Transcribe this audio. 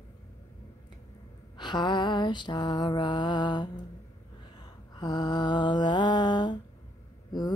Hashtara. Hallelujah.